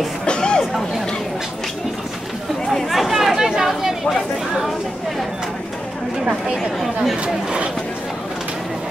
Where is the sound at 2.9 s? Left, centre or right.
Centre.